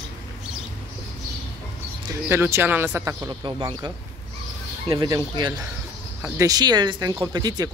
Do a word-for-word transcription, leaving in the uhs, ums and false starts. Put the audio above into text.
Pe Lucian l-am lăsat acolo pe o bancă. Ne vedem cu el. Deși el este în competiție cu